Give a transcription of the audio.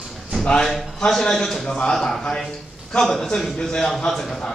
来，他现在就整个把它打开，课本的证明就这样，它整个打。